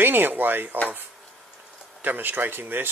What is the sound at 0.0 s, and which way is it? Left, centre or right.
Speech, right.